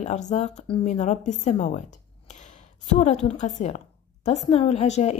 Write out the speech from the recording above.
الأرزاق من رب السماوات. سورة قصيرة تصنع العجائب.